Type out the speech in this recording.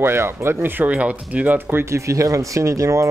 Way up. Let me show you how to do that quick if you haven't seen it in one